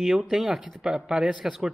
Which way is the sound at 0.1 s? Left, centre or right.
Centre.